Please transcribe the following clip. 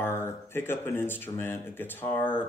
Pick up an instrument, a guitar,